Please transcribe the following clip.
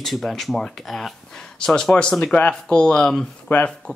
Benchmark app. So as far as some of the graphical